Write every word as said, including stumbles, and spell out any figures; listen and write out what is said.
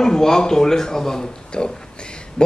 והוא ראה אותו הולך ארבע אמות. טוב.